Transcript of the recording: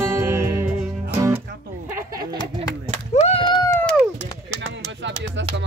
Când am învățat piesa asta,